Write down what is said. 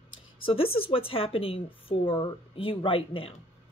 So this is what's happening for you right now.